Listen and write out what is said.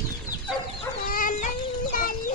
(no speech)